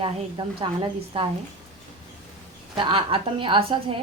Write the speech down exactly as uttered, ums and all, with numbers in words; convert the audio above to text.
आहे, एकदम चांगलं दिसतं आहे. तर आता मी असंच हे.